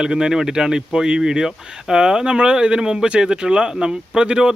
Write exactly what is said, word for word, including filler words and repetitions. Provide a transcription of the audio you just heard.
നൽകുന്നതിന് വേണ്ടിയിട്ടാണ് ഇപ്പോൾ ഈ വീഡിയോ. നമ്മൾ ഇതിനു മുമ്പ് ചെയ്തിട്ടുള്ള നം- പ്രതിരോധ.